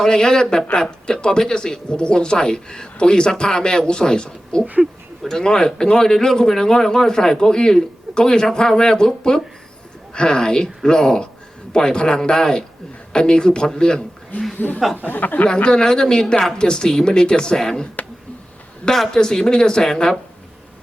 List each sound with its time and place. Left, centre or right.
0.0 s speech: centre
15.0 s speech: left
15.4 s speech: left
18.9 s speech: centre